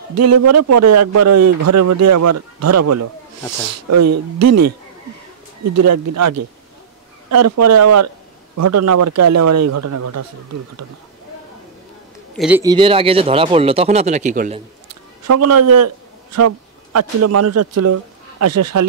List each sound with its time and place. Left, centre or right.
0.1 s a man's voice: right
12.4 s speech: centre
15.2 s a man's voice: right